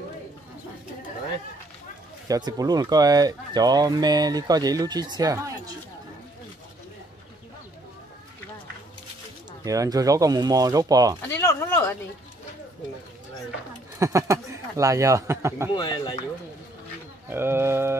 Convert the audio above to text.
Cho chị bù luôn coi cho mẹ đi coi gì lúc chi xe. Thì anh cho cháu có một mò cháu bò. Anh đi lột nó lột anh đi. Là giờ. Mua là vô.